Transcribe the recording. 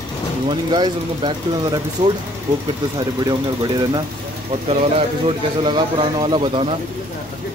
Good morning guys, welcome back to another episode. Hope करते सारे बढ़िया होंगे और बढ़िया रहना। और कल वाला एपिसोड कैसा लगा पुराना वाला बताना।